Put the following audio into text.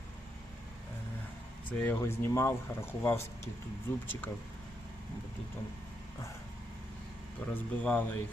Це я його знімав, рахував, скільки тут зубчиків, бо тут он порозбивало їх.